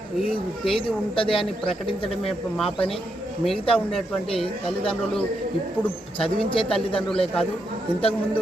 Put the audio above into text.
ఈ తేదీ ఉంటుంది అని ప్రకటించడమే మా పని. మిగతా ఉండేటువంటి తల్లిదండ్రులు ఇప్పుడు చదివించే తల్లిదండ్రులే కాదు, ఇంతకుముందు.